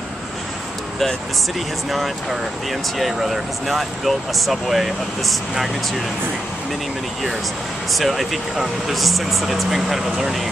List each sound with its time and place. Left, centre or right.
1.9 s speech: centre
7.9 s speech: centre